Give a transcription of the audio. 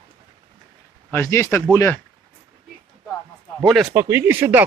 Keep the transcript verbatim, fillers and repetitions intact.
А здесь так более, более спокойно. Иди сюда.